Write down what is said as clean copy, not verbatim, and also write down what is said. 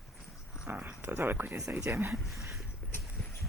A, to daleko nie zajdziemy.